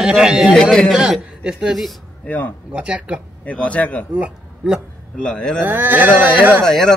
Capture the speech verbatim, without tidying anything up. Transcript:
यस्तरी। ए अँ। घच्याक्क। ए घच्याक्क। ल ल। ल हेर त, हेर त, हेर त, हेर।